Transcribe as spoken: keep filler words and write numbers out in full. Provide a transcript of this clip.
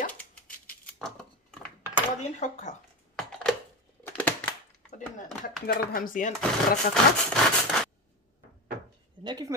غادي نحكها، غادي نقربها مزيان نرققها. هنا كيف ما.